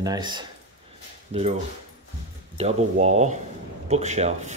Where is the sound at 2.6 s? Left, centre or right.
Right.